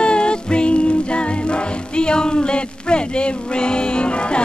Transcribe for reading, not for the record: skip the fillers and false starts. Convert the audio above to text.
Springtime, the only pretty ring.